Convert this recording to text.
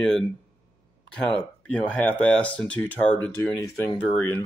And kind of, you know, half-assed and too tired to do anything very